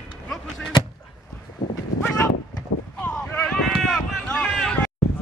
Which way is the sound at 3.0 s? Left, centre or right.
Left.